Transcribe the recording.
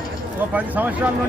ఒక 10 సంవత్సరాల నుండి.